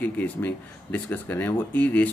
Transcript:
के केस में डिस्कस कर रहे हैं, वो ई रेस।